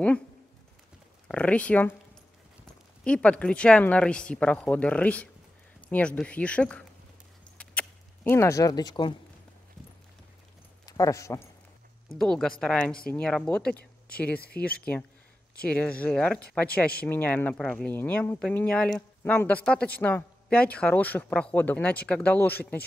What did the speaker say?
Рысью. И подключаем на рыси проходы. Рысь между фишек. И на жердочку. Хорошо. Долго стараемся не работать через фишки, через жердь. Почаще меняем направление. Мы поменяли. Нам достаточно 5 хороших проходов. Иначе, когда лошадь начинает